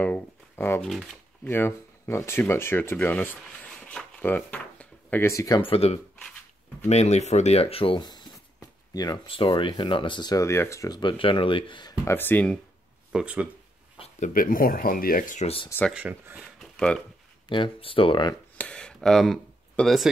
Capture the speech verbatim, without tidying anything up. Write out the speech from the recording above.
Um, yeah, not too much here, to be honest. But I guess you come for the mainly for the actual, you know, story and not necessarily the extras. But generally, I've seen books with a bit more on the extras section. But yeah, still alright. Um, but that's it.